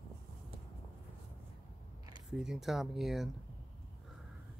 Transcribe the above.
Feeding time again.